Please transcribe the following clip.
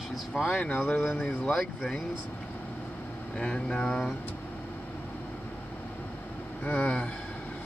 She's fine other than these leg things. And.